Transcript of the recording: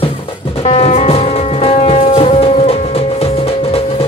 (no speech)